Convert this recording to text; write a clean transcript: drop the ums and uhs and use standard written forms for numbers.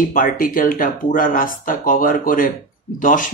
পার্টিকেলটা পুরা রাস্তা কভার করে 10।